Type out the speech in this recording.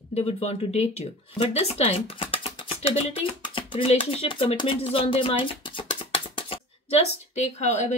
They would want to date you. But this time, stability, relationship, commitment is on their mind. Just take however